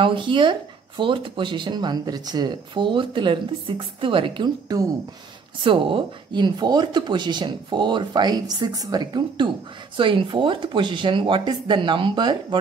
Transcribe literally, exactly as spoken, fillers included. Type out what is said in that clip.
Now here fourth position வந்துருச்சு. ஃபோர்த்துலேருந்து sixth வரைக்கும் two. So in fourth position, four, five, six வரைக்கும் two. So in fourth position, what is the number?